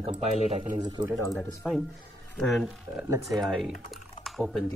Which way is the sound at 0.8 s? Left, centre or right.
Centre.